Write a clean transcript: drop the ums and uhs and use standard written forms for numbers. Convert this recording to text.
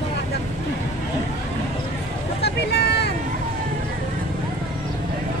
Tabi lang!